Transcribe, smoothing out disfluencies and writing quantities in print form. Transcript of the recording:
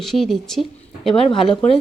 মিশিয়ে দিচ্ছি। এবার ভালো করে।